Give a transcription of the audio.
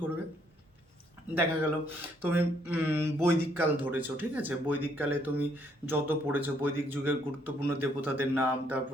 করবে? দেখা গেল তুমি বৈদিককাল ধরেছো, ঠিক আছে? বৈদিককালে তুমি যত পড়েছো, বৈদিক যুগের গুরুত্বপূর্ণ দেবতাদের নাম, তারপর।